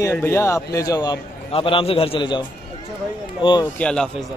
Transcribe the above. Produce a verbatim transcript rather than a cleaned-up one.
भैया, आप ले जाओ, आप आप आराम से घर चले जाओ। अच्छा भाई। ओके, अल्लाह हाफिज़।